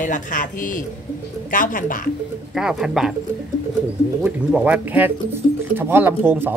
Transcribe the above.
ราคาที่ 9,000 บาท 9,000 บาท โอ้โห ถึงบอกว่าแค่เฉพาะลำโพง